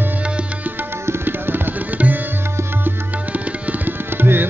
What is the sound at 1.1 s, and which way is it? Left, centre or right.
Tabla, right.